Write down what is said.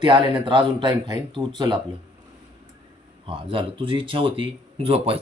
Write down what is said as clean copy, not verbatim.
ते आल्यानंतर अजून टाईम खाईन. तू चल आपलं. हां, झालं. तुझी इच्छा होती झोपायची.